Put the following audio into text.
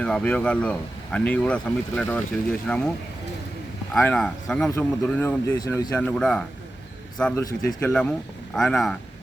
అభియోగాల్లో అన్నీ కూడా సంయుక్త కలెక్టర్ వారికి తెలియజేసినాము. ఆయన సంఘం సొమ్ము దుర్వినియోగం చేసిన విషయాన్ని కూడా సార్ దృష్టికి తీసుకెళ్ళాము. ఆయన.